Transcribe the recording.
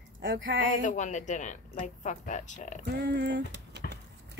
Okay. I had the one that didn't. Like, fuck that shit. Mm-hmm.